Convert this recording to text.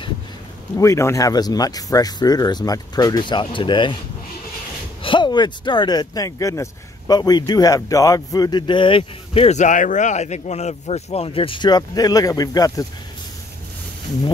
We don't have as much fresh fruit or as much produce out today. Oh, it started, thank goodness. But we do have dog food today. Here's Ira, I think one of the first volunteers to show up today. Look at, we've got this.